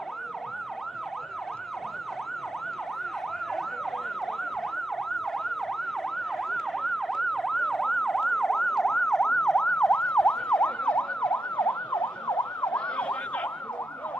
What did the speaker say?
(no speech)